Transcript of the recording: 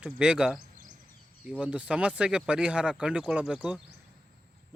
ಬೇಗ ಈ ಒಂದು ಸಮಸ್ಯೆಗೆ ಪರಿಹಾರ ಕಂಡುಕೊಳ್ಳಬೇಕು.